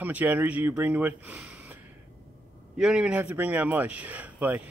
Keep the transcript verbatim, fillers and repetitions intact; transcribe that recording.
How much energy you bring to it. You don't even have to bring that much, but